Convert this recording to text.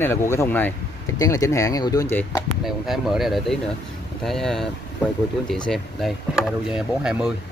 Này là của cái thùng này, chắc chắn là chính hãng nha cô chú anh chị. Này con Thái mở ra đợi tí nữa, con Thái quay cô chú anh chị xem. Đây, Maruya 420.